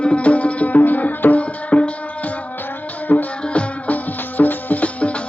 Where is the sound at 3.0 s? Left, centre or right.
Left.